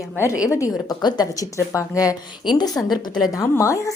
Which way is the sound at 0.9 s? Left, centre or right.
Left.